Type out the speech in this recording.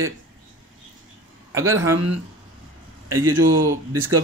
अगर हम ये जो डिस्कवर।